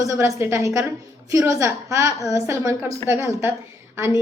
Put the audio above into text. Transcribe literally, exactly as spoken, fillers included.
Bracelet आहे, कारण फिरोजा हा अ, सलमान खान सुद्धा घालतात आणि.